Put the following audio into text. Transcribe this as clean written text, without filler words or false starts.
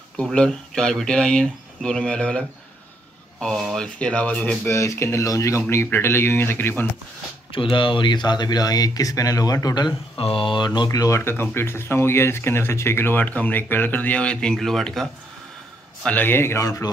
Tubular 4 बीटें लाई हैं दोनों में अलग अलग। और इसके अलावा जो है इसके अंदर लॉन्जी कंपनी की प्लेटें लगी हुई हैं तकरीबन 14 और ये 7 अभी लगाई हैं, 21 पैनल होगा टोटल। और 9 किलोवाट का कंप्लीट सिस्टम हो गया, जिसके अंदर से 6 किलोवाट का हमने एक पैनल कर दिया और ये 3 किलोवाट का अलग है ग्राउंड फ्लोर।